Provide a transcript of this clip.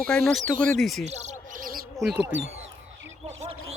পোকায় নষ্ট করে দিয়েছে ফুলকপি।